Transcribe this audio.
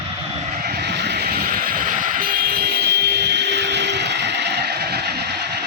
(no speech)